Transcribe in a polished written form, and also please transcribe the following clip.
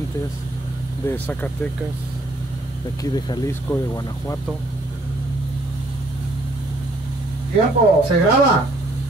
De Zacatecas, de aquí de Jalisco, de Guanajuato. Tiempo, se graba.